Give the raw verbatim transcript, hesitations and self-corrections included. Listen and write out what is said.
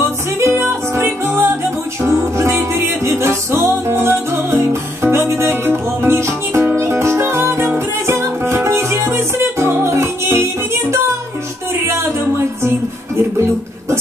Бьется с прикладом, о чуждый трепета сон молодой, когда не помнишь ни книг, что адом грозят, ни девы святой, ни имени той, что рядом один верблюд.